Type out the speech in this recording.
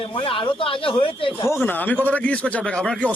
মানে আরো তো আগে হয়েছে এটা। হোক না, আমি কথাটা জিজ্ঞেস করছি আপনাকে, আপনার কি?